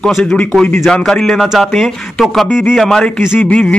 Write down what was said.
से जुड़ी कोई भी जानकारी लेना चाहते हैं तो कभी भी हमारे किसी भी।